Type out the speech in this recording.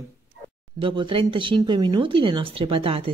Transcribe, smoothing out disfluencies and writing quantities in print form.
Dopo 35 minuti le nostre patate